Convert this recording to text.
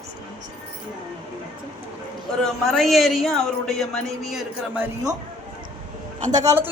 ஒரு மரம் ஏறியும் அவருடைய மனைவியும் இருக்கிற மாதிரியும் அந்த காலத்தில்.